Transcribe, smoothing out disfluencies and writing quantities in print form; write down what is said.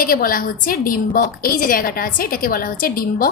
এটাকে বলা হচ্ছে ডিম্বক। এই যে জায়গাটা আছে এটাকে বলা হচ্ছে ডিম্বক।